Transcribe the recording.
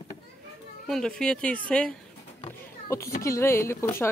Bunun da fiyatı ise 32 lira 50 kuruş.